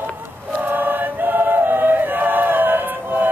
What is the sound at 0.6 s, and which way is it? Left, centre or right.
Choir, right.